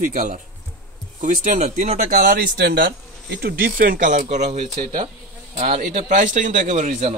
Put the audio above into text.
Colour খুবই standard, তিনোটা কালারই স্ট্যান্ডার্ড, একটু ডিফারেন্ট কালার করা হয়েছে এটা। আর এটা প্রাইসটা কিন্তু একেবারে রিজনেবল।